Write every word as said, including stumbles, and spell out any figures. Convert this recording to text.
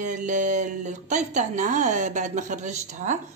القطايف تاعنا بعد ما خرجتها.